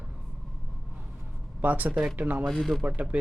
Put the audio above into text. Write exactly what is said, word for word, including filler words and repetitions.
পাঁচ হাতের একটা নামাজি দোপাট্টা পেয়ে।